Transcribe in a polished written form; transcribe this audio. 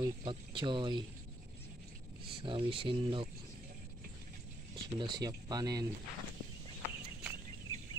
Pakcoy, sawi sendok sudah siap panen.